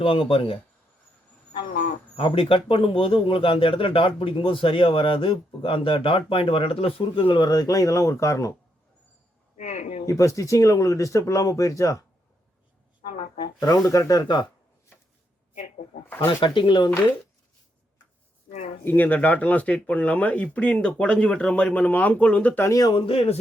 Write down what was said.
வாங்க பாருங்கள். ஆமா. அப்படி கட் பண்ணும்போது உங்களுக்கு அந்த இடத்துல டாட் பிடிக்கும்போது சரியாக வராது. அந்த டாட் பாயிண்ட் வர இடத்துல சுருக்கங்கள் வர்றதுக்கெல்லாம் இதெல்லாம் ஒரு காரணம். ம் ம் இப்போ ஸ்டிச்சிங்கில் உங்களுக்கு டிஸ்டர்ப் இல்லாமல் போயிருச்சா? ஆமாம் சார். ரவுண்டு கரெக்டாக இருக்கா? இருக்கு சார். ஆனால் கட்டிங்கில் வந்து இங்கே இந்த டாட்டெல்லாம் ஸ்ட்ரைட் பண்ணாமல் இப்படி இந்த குடஞ்சி வெட்டுற மாதிரி நம்ம ஆம்கோல் வந்து தனியாக வந்து என்ன.